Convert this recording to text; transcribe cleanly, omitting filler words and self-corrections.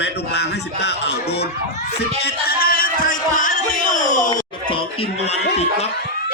ตรงกลางให้19เอาโดน11จะได้แล้วใส่ขวาทีโอ้2อินวันติดล็อก